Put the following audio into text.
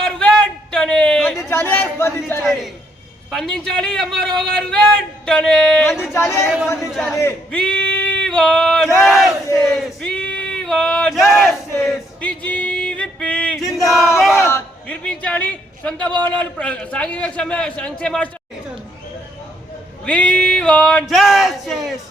వెంటనే స్పందించాలి, స్పందించాలి. స్పందించాలి ఎంఆర్ఓ గారు వెంటనే. స్పందించాలి, స్పందించాలి. We want Justice. We want Justice. TGVP జిందాబాద్. నిర్మించాలి సొంత భవనాలు సాంఘిక సంక్షేమ. We want Justice.